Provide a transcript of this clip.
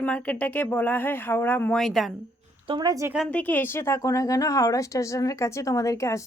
মার্কেটটাকে বলা হয় হাওড়া ময়দান। তোমরা যেখান থেকে এসে থাকো না কেন, হাওড়া স্টেশনের কাছে তোমাদেরকে আসতে।